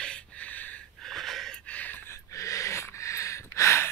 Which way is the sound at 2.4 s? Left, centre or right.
Left.